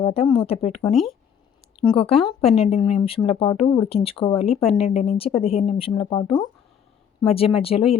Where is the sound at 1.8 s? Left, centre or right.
Left.